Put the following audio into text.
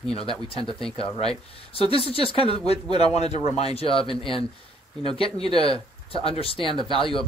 that we tend to think of, right? So this is just kind of what I wanted to remind you of, and getting you to understand the value of